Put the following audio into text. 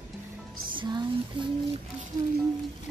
Santi.